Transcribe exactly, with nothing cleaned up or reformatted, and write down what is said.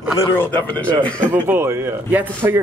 Literal definition. Yeah, of a bully, yeah. You have to put your